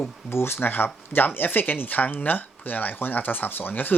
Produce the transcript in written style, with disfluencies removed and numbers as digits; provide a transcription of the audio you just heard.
Boost นะครับ ย้ำเอฟเฟกกันอีกครั้งนะเผื่อหลายคนอาจจะสับสนก็คือ